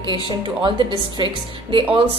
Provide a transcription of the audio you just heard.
To all the districts. They also